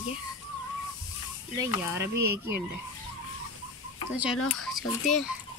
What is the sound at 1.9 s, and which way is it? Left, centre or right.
Speech, right.